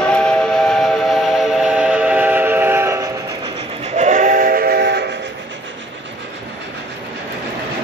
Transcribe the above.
(no speech)